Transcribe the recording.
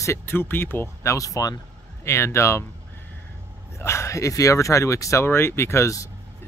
Hit two people. That was fun. And if you ever try to accelerate, because